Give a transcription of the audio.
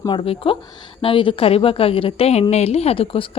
ಮಾಡಬೇಕು. ನಾವು ಇದು ಕರಿಬೇಕಾಗಿರುತ್ತೆ ಎಣ್ಣೆಯಲ್ಲಿ, ಅದಕ್ಕೋಸ್ಕರ.